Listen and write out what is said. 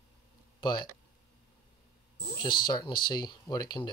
But just starting to see what it can do.